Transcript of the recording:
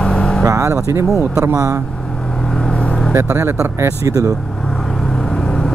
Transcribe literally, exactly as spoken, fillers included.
Nah, lewat sini muter mah. Letternya letter S gitu loh.